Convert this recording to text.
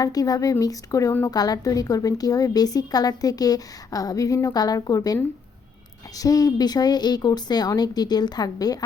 আর কীভাবে মিক্সড করে অন্য কালার তৈরি করবেন, কীভাবে বেসিক কালার থেকে বিভিন্ন কালার করবেন, সেই বিষয়ে এই কোর্সে অনেক ডিটেল থাকবে।